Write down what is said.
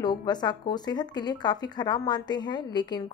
लोग वसा को सेहत के लिए काफ़ी खराब मानते हैं, लेकिन।